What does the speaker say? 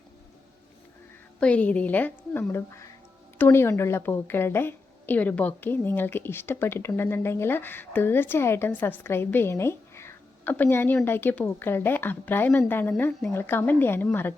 അപ്പോൾ ഈ രീതിയിൽ നമ്മൾ തുണി കൊണ്ടുള്ള പൂക്കളുടെ ഈ ഒരു ബൊക്കെ നിങ്ങൾക്ക് ഇഷ്ടപ്പെട്ടിട്ടുണ്ടെന്നുണ്ടെങ്കിൽ തീർച്ചയായിട്ടും സബ്സ്ക്രൈബ് ചെയ്യണേ. അപ്പോൾ ഞാൻ ഈ ഉണ്ടാക്കിയ പൂക്കളുടെ അഭിപ്രായം എന്താണെന്ന് നിങ്ങൾ കമൻറ്റ് ചെയ്യാനും മറക്കരുത്.